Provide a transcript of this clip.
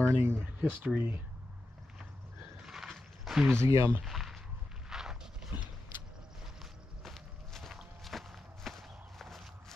Learning History Museum.